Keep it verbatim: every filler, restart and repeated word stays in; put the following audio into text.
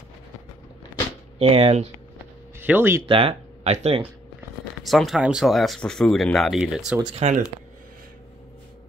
And he'll eat that, I think. Sometimes he'll ask for food and not eat it, so it's kind of...